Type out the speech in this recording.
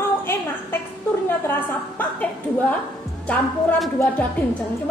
Mau enak, teksturnya terasa, pakai dua campuran dua daging, jangan cuma.